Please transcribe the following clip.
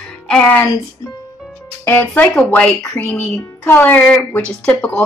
And it's like a white creamy color, which is typical